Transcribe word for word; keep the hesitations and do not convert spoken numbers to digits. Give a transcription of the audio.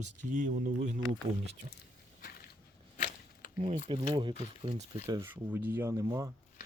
З тієї воно вигнуло повністю. Ну і підлоги тут, в принципі, теж у водія нема.